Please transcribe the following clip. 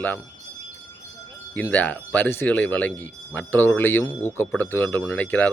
இந்த பரிசுகளை வழங்கி மற்றவர்களையும் ஊக்கப்படுத்த வேண்டும் நினைக்கிறார்.